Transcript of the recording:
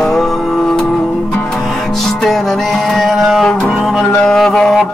Standing in a room of love all.